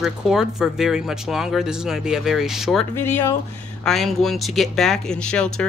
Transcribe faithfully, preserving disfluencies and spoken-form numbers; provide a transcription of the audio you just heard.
Record for very much longer. This is going to be a very short video. I am going to get back in shelter.